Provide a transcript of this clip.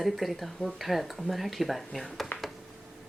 करीत आहोत ठळक मराठी बातम्या.